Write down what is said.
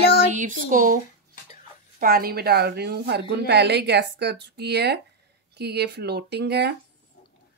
Leaves को पानी में डाल रही हूँ। हरगुन पहले ही गैस कर चुकी है कि ये फ्लोटिंग है।